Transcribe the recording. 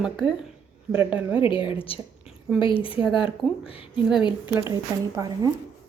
நமக்கு bread halwa ready ஆகிடுச்சு. ரொம்ப ஈஸியாக தான் இருக்கும். நீங்களும் வீட்டில் ட்ரை பண்ணி பாருங்கள்.